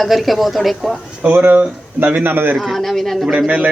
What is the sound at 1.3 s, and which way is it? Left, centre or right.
A man's voice, right.